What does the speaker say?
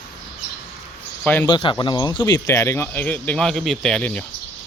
ไฟมันเบิดคักปานนั้นบ่ มันคือบีบแตรเด็กน้อย เด็กน้อยคือบีบแตรเล่นอยู่